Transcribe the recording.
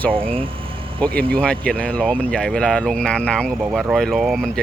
2พวก MU57 นะล้อมันใหญ่เวลาลงนาน้ำก็บอกว่ารอยล้อมันจะ